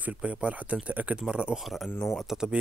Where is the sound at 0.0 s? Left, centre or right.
Right.